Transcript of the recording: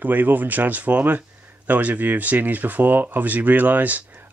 Microwave oven transformer. Those of you who've seen these before obviously realise.